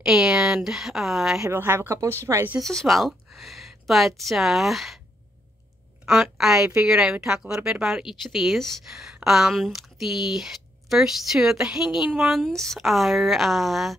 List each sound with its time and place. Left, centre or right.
0.0 s speech: centre
1.5 s a woman's voice: right
2.6 s speech: centre
6.0 s a woman's voice: centre